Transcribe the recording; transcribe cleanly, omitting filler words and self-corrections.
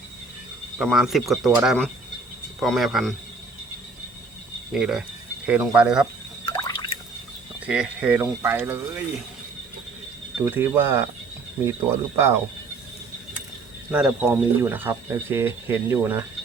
ประมาณ10กว่าตัวได้มั้ง พ่อแม่พันธุ์ นี่เลย เทลงไปเลยครับ โอเค เทลงไปเลย ดูที่ว่ามีตัวหรือเปล่า น่าจะพอมีอยู่นะครับ โอเค เห็นอยู่นะ